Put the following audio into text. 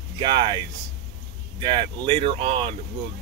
guys that later on will